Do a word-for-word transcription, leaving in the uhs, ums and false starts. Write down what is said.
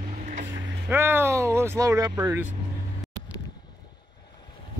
Oh, let's load up, Brutus.